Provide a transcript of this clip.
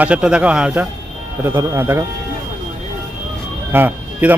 পাশেরটা দেখাও। হ্যাঁ, ওটা ধরো, হ্যাঁ দেখাও। হ্যাঁ, কী দাম?